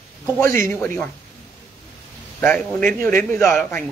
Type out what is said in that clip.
Không có gì nhưng phải đi ngoài. Đấy, đến bây giờ nó thành.